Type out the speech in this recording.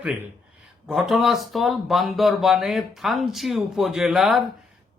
April. ঘটনাস্থল বান্দরবানের থানচি উপজেলার।